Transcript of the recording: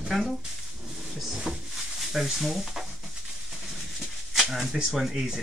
Candle, just very small. And this one is